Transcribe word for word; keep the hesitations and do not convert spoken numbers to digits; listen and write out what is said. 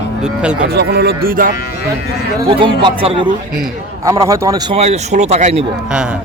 দুধ ফেলতো। আর যখন হলো দুই দাঁত, প্রথম বাচ্চার গরু, হুম আমরা হয়তো অনেক সময় ষোলো টাকায় নিব। হ্যাঁ হ্যাঁ।